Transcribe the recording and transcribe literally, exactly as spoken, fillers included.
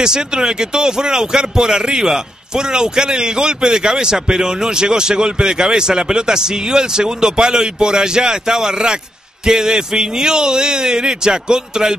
Centro en el que todos fueron a buscar por arriba, fueron a buscar el golpe de cabeza, pero no llegó ese golpe de cabeza. La pelota siguió al segundo palo y por allá estaba Rack, que definió de derecha contra el